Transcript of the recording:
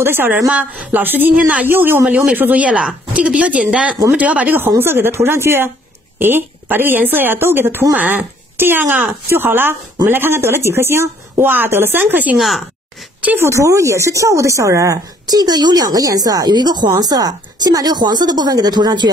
的小人吗？老师今天呢又给我们留美术作业了。这个比较简单，我们只要把这个红色给它涂上去，诶，把这个颜色呀都给它涂满，这样啊就好了。我们来看看得了几颗星，哇，得了3颗星啊！这幅图也是跳舞的小人儿，这个有2个颜色，有一个黄色，先把这个黄色的部分给它涂上去。